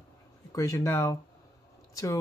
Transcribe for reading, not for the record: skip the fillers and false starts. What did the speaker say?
Equation now, 2.